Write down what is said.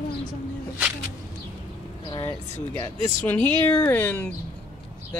One's on the other side. Alright, so we got this one here and